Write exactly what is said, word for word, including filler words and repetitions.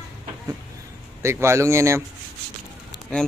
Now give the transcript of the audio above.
Tuyệt vời luôn nha anh em. Anh em.